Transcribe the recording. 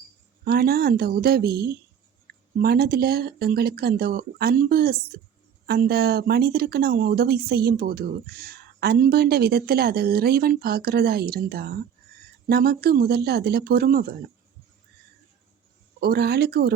ஆனால் அந்த உதவி மனதில் எங்களுக்கு அந்த அன்பு, அந்த மனிதருக்கு நான் உதவி செய்யும் போது அன்புன்ற விதத்தில் அதை இறைவன் பார்க்குறதா இருந்தால் நமக்கு முதல்ல அதில் பொறுமை வேணும். ஒரு ஆளுக்கு ஒரு.